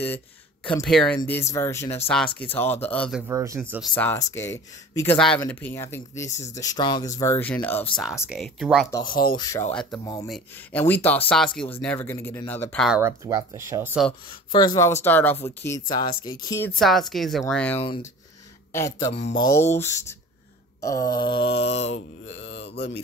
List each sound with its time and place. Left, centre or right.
0.8 s speech: centre
3.9 s speech: centre
7.9 s speech: centre
9.3 s speech: centre
13.0 s speech: centre
14.5 s speech: centre
17.7 s a sound: left
18.7 s speech: centre
19.1 s a sound: left
19.4 s speech: centre
21.2 s a sound: left
22.4 s mantra: left